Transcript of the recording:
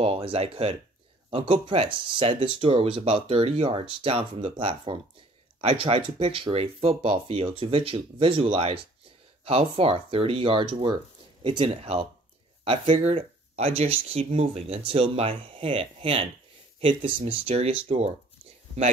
Wall as I could. Uncle Press said this door was about 30 yards down from the platform. I tried to picture a football field to visualize how far 30 yards were. It didn't help. I figured I'd just keep moving until my hand hit this mysterious door. My